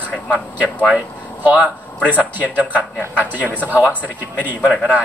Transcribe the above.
ไขมันเก็บไว้ เพราะว่าบริษัทเทียนจำกัดเนี่ยอาจจะอยู่ในสภาวะเศรษฐกิจไม่ดีเมื่อไหร่ก็ได้